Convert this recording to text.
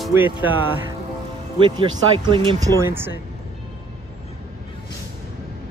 With your cycling influence.